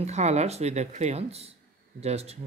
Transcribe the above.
Colors with the crayons, just.